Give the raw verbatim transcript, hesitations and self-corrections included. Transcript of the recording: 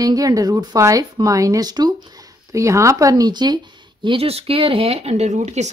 लेंगे under root five minus two. तो यहाँ पर नीचे ये जो स्क्वायर है अंडर रूट के।